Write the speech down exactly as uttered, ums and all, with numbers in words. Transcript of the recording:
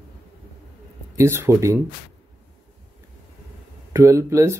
is fourteen. twelve plus